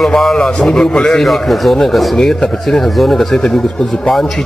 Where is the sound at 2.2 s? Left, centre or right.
Centre.